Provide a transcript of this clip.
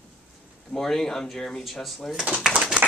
Good morning, I'm Jeremy Chesler.